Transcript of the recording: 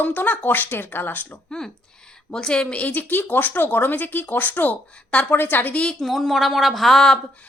তো না কষ্টের কাল আসলো। বলছে এই যে কি কষ্ট, গরমে যে কি কষ্ট, তারপরে চারিদিক মন মরা মরা ভাব।